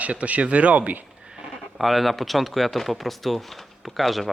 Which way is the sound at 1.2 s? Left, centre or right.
Centre.